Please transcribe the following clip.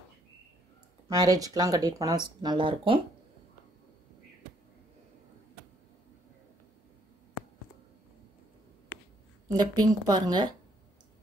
மேரேஜ்க்கெலாம் கட்டிட்டு போனால் நல்லாயிருக்கும். இந்த பிங்க் பாருங்கள்.